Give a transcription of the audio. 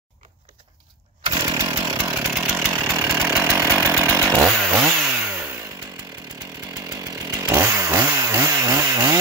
(no speech)